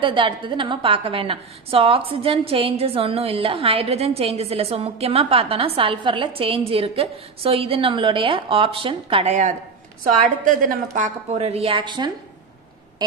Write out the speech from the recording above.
அடுத்தது நம்ம பார்க்க வேண்டாம். So oxygen changes ஒன்றும் இல்லை, ஹைட்ரஜன் சேஞ்சஸ் இல்லை. ஸோ முக்கியமாக பார்த்தோன்னா சல்ஃபரில் சேஞ்ச் இருக்கு. ஸோ இது நம்மளுடைய ஆப்ஷன் கிடையாது. ஸோ அடுத்தது நம்ம பார்க்க போகிற ரியாக்ஷன்.